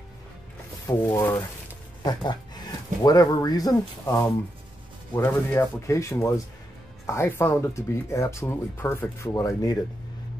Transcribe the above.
For whatever reason, whatever the application was, I found it to be absolutely perfect for what I needed.